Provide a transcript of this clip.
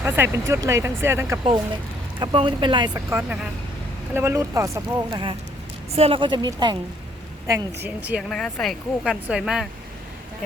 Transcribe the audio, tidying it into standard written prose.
ก็ใส่เป็นชุดเลยทั้งเสื้อทั้งกระโปรงเลย กระโปรงก็จะเป็นลายสก๊อตนะคะเขาเรียกว่ารูดต่อสะโพกนะคะ เสื้อเราก็จะมีแต่งเฉียงๆนะคะ ใส่คู่กันสวยมาก